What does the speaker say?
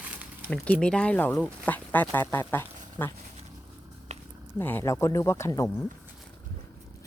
มันกินไม่ได้หรอกลูก ไปไปไปไปไปมา แหมเราก็นึกว่าขนม